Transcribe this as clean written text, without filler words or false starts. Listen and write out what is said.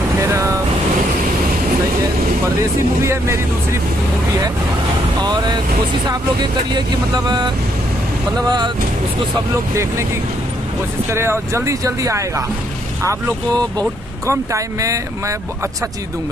फिर सही है, परदेसी मूवी है, मेरी दूसरी मूवी है। और कोशिश आप लोग ये करिए कि मतलब उसको सब लोग देखने की कोशिश करें और जल्दी जल्दी आएगा। आप लोग को बहुत कम टाइम में मैं अच्छा चीज़ दूंगा।